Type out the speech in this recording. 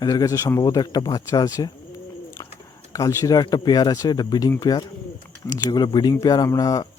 এদের কাছে সম্ভবত একটা বাচ্চা আছে। কালশিরা একটা পেয়ার আছে, এটা ব্রিডিং পেয়ার। যেগুলো ব্রিডিং পেয়ার আমরা